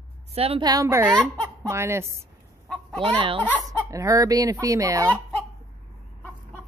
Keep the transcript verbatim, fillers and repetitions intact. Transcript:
Seven pound bird minus one ounce, and her being a female.